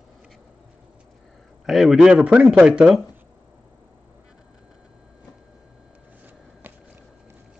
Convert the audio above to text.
Hey, we do have a printing plate, though.